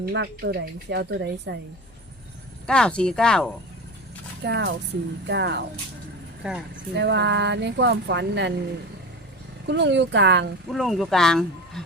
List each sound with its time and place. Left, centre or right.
0.0 s a woman's voice: right
2.6 s speech: centre
4.4 s speech: right
6.4 s speech: centre
6.9 s speech: right
9.6 s speech: right
10.7 s speech: centre